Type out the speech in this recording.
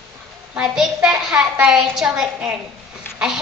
My Big Fat Hat by Rachel McNerney. I